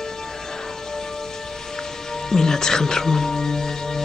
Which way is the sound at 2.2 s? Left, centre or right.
Centre.